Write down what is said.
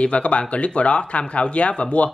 Và các bạn click vào đó tham khảo giá và mua.